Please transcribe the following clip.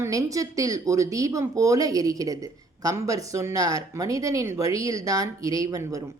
நெஞ்சத்தில் ஒரு தீபம் போல எரிகிறது. கம்பர் சொன்னார், மனிதனின் வழியில்தான் இறைவன் வரும்.